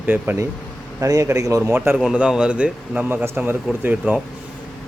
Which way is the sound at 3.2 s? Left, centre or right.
Right.